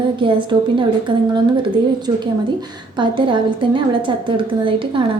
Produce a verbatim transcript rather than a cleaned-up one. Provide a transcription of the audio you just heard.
Gas സ്റ്റോപ്പിന്റെ അവിടെയൊക്കെ നിങ്ങളൊന്ന് വെറുതെ വെച്ച് നോക്കിയാൽ മതി. പാറ്റ രാവിലെ തന്നെ അവിടെ ചത്ത് കിടക്കുന്നതായിട്ട് കാണാം.